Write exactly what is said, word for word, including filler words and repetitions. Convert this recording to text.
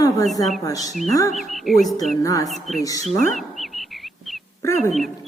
Запашна ось до нас прийшла. Правильно.